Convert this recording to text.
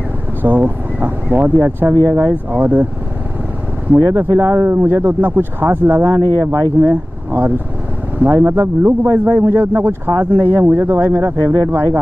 सो बहुत ही अच्छा भी है गाइस। और मुझे तो फ़िलहाल उतना कुछ खास लगा नहीं है बाइक में। और भाई मतलब लुक वाइज भाई मुझे उतना कुछ खास नहीं है। मुझे तो भाई मेरा फेवरेट बाइक।